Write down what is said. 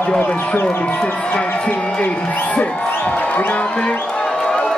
Y'all been showing me since 1986. You know what I mean?